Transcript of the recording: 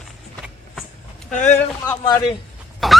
એ મારી.